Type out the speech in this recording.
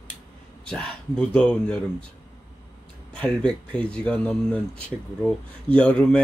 자, 무더운 여름철 800페이지가 넘는 책으로 여름의